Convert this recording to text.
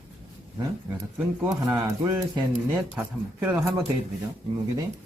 그래서 끊고 하나, 둘, 셋, 넷, 다섯, 한 번. 필요하면 한 번 더 해도 되죠. 잇몸 교대.